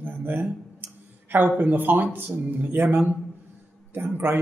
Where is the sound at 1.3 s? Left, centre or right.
Right.